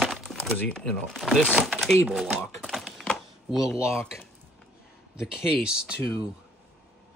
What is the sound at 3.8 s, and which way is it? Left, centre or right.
Speech, centre.